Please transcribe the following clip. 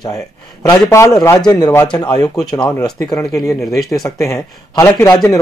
है। राज्यपाल राज्य निर्वाचन आयोग को चुनाव निरस्तीकरण के लिए निर्देश दे सकते हैं। हालांकि राज्य।